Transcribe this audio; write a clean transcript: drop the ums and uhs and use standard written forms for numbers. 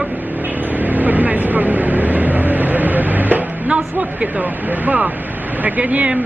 No słodkie to, bo jak ja nie jem.